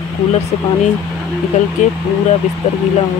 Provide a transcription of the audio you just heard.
Cooler से पानी निकल के पूरा बिस्तर गीला हो।